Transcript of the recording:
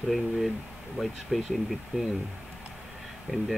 String with white space in between. And then